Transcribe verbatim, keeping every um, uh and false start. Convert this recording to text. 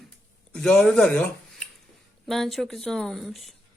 İdare eder ya. Ben çok güzel olmuş.